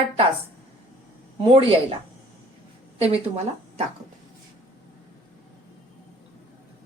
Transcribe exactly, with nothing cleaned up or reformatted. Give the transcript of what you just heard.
आठ तास मोड यायला, ते मी तुम्हाला दाखवते.